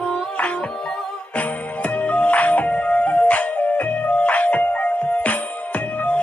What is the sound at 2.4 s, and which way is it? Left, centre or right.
Music, left.